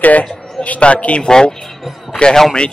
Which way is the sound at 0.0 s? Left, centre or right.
Left.